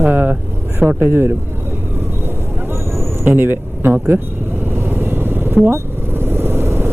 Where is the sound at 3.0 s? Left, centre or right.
Right.